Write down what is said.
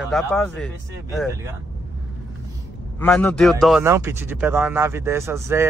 Dá pra ver. Perceber, tá ligado? Mas não deu dó não, Pit, de pegar uma nave dessa zero.